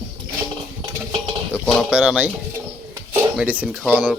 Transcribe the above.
তো কোনো প্যারা নাই, মেডিসিন খাওয়ানোর।